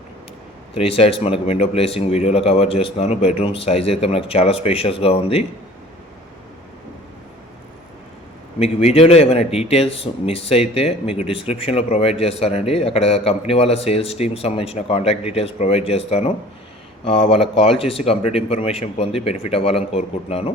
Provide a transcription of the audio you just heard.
Three sides మనకు window placing వీడియోలో cover చేస్తున్నాను. బెడ్రూమ్ సైజ్ అయితే మనకు చాలా స్పేషియస్గా ఉంది. మీకు వీడియోలో ఏమైనా డీటెయిల్స్ మిస్ అయితే మీకు డిస్క్రిప్షన్లో ప్రొవైడ్ చేస్తానండి. అక్కడ కంపెనీ వాళ్ళ సేల్స్ టీమ్కి సంబంధించిన contact details provide చేస్తాను. వాళ్ళకి కాల్ చేసి కంప్లీట్ ఇన్ఫర్మేషన్ పొంది బెనిఫిట్ అవ్వాలని కోరుకుంటున్నాను.